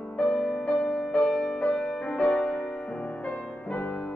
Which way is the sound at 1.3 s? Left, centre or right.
Centre.